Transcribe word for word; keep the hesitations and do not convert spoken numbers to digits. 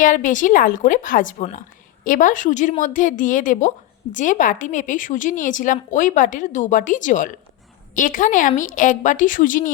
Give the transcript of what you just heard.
আর বেশি লাল করে ভাজবো না। এবার সুজির মধ্যে দিয়ে দেব যে বাটি মেপে সুজি নিয়েছিলাম ওই বাটির দু বাটি জল। এখানে আমি এক বাটি সুজি নিয়ে।